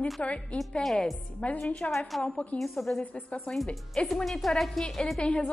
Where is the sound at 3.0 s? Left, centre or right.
Left.